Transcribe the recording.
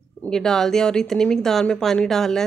ये डाल दिया और इतनी मिकदार में पानी डालना है।